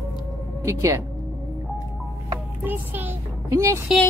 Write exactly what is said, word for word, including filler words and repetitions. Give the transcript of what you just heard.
O que que é? Não sei. Não sei.